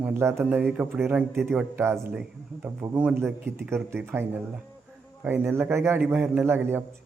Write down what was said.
म्हटलं आता नवे कपडे रंगते ती वाटतं आज लय. आता बघू म्हटलं किती करतोय फायनलला. फायनलला काय गाडी बाहेर नाही लागली आमची.